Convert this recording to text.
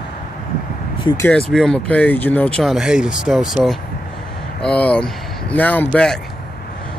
A few cats be on my page, you know, trying to hate and stuff. So now I'm back.